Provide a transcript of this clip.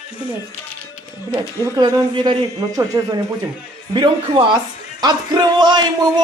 Блять. Блять, и выкладываем две тарелки. Ну что с вами будем? Берем квас, открываем его.